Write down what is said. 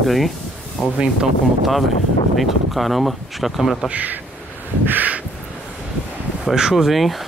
Aí. Olha o ventão como tá, velho. Vento do caramba. Acho que a câmera tá... Vai chover, hein?